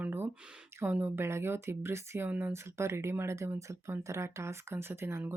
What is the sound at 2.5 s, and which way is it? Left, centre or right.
Speech, right.